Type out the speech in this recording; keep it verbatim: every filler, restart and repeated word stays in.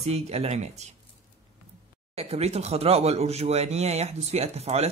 العمادي. الكبريت الخضراء والأرجوانية يحدث في التفاعلات.